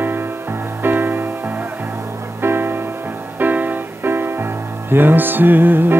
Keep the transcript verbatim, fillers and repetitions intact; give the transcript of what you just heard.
Bien sûr.